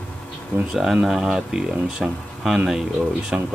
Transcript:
Kung saan nahahati ang isang hanay o isang.